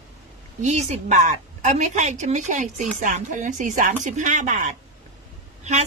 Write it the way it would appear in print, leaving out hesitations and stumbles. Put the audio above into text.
20 บาท เออไม่ใช่จะไม่ใช่43เท่านั้น43 15 บาท